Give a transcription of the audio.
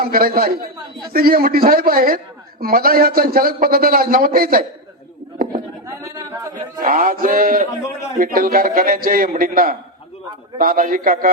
करायचं आहे. ते MD साहेब आहेत, मला ह्या संचालक पदाचा राजीनामा द्यायचा आहे. आज विठ्ठल कारखान्याच्या एमडींना तानाजी काका.